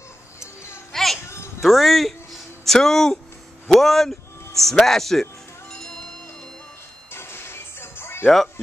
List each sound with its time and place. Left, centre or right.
0.9 s children playing: centre
1.6 s a man's voice: centre
7.1 s music: left